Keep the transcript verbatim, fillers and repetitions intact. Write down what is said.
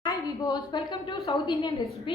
Hi viewers, welcome to South Indian Recipe.